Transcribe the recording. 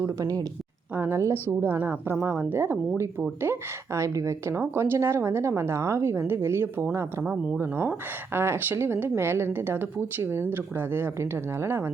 சூடு பண்ணி எடுத்து நல்லா சூடான அப்புறமா வந்து அதை மூடி போட்டு இப்படி வைக்கணும். கொஞ்ச நேரம் வந்து நம்ம அந்த ஆவி வந்து வெளியே போன அப்புறமா மூடணும். ஆக்சுவலி வந்து மேலேருந்து ஏதாவது பூச்சி விழுந்துடக்கூடாது அப்படின்றதுனால நான் வந்து.